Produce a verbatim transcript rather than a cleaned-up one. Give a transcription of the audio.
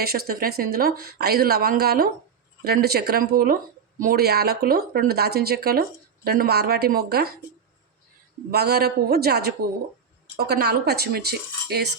Taste వస్తుంది friends. ఇందులో ఐదు లవంగాలు, రెండు చక్రం పువ్వులు, మూడు యాలకులు, రెండు దాల్చిన చెక్కలు, రెండు మార్వాటి మొగ్గ, బగారా పువ్వు, జాజి పువ్వు, ఒక నాలుగు పచ్చిమిర్చి వేసు.